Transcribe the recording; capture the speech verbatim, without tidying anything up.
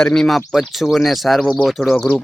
ગરમીમાં પશુઓને સારવો બહુ થોડું અઘરું.